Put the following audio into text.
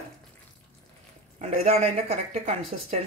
ഇതാണ് അതിന്റെ correct consistency.